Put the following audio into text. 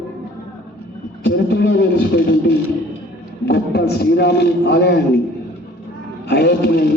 చరిత్రలో నిలిచిపోయేటువంటి గొప్ప శ్రీరాముని ఆలయాన్ని అయోధ్యలో.